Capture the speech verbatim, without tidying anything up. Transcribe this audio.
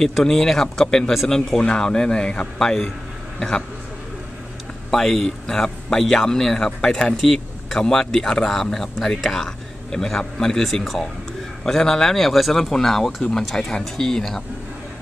It ตัวนี้นะครับก็เป็น personal pronoun แน่ๆครับไปนะครับ ไปนะครับไปย้ำเนี่ยนะครับไปแทนที่คำว่า the alarm นะครับนาฬิกาเห็นไหมครับ มันคือสิ่งของ เพราะฉะนั้นแล้วเนี่ย personal pronoun ก็คือมันใช้แทนที่นะครับ